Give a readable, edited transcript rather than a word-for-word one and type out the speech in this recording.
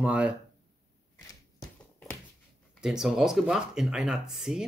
Mal den Song rausgebracht in einer 10.